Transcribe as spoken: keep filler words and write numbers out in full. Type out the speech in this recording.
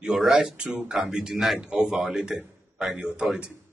Your right too can be denied or violated by the authority.